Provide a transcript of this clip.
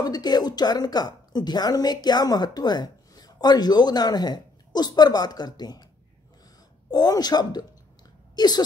शब्द के उच्चारण का ध्यान में क्या महत्व है और योगदान है, उस पर बात करते हैं। ओम शब्द इस।